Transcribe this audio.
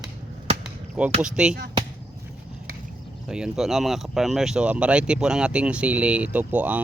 Kuwag poste. So yun po, no, mga ka-farmers. So ang variety po ng ating sili, ito po ang